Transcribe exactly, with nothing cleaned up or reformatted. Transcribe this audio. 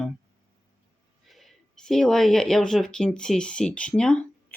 Сіяла я, я вже в кінці січня.